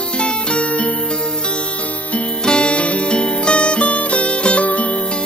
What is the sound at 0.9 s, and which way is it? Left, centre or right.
Music, left.